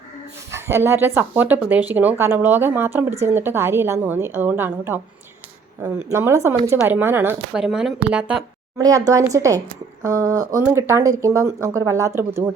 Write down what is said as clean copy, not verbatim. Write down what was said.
എല്ലാവരുടെയും സപ്പോർട്ട് പ്രതീക്ഷിക്കണു. കാരണം വ്ളോഗ് മാത്രം പിടിച്ചിരുന്നിട്ട് കാര്യമില്ലെന്ന് തോന്നി, അതുകൊണ്ടാണ് കേട്ടോ. നമ്മളെ സംബന്ധിച്ച് വരുമാനമാണ്. വരുമാനം ഇല്ലാത്ത നമ്മൾ ഈ അധ്വാനിച്ചിട്ടേ ഒന്നും കിട്ടാണ്ടിരിക്കുമ്പം നമുക്കൊരു വല്ലാത്തൊരു ബുദ്ധിമുട്ടാണ്.